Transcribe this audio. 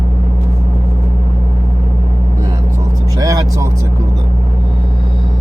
Nie wiem, co on chce przejechać, co on chce, kurde.